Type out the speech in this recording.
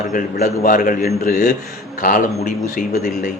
விலகுவார்கள் என்று காலம் முடிவு செய்வதில்லை.